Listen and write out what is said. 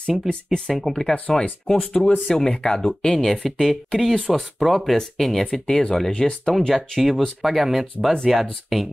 Simples e sem complicações. Construa seu mercado NFT, crie suas próprias NFTs, olha, gestão de ativos, pagamentos baseados em